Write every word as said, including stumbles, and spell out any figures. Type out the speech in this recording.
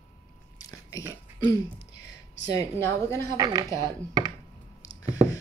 Okay, so now we're gonna have a look at